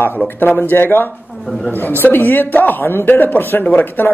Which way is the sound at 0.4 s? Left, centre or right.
Left.